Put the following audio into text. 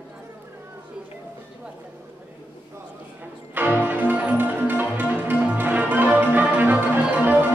(no speech)